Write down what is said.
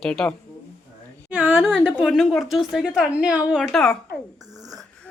കേട്ടോ. ഞാനും എന്റെ പൊന്നും കുറച്ച് ദിവസത്തേക്ക് തന്നെ ആവും കേട്ടോ.